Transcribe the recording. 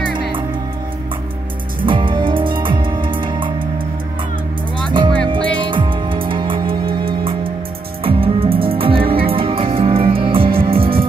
We're walking, we're in place. Right over here.